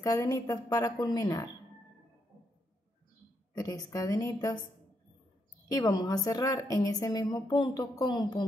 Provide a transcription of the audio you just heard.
Cadenitas para culminar. 3 cadenitas y vamos a cerrar en ese mismo punto con un punto.